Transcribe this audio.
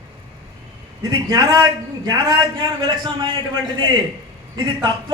ఇది జ్ఞానాజ్ఞాన విలక్షణమైనటువంటిది. ఇది తత్వ.